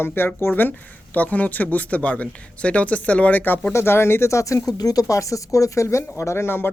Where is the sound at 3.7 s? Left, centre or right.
Left.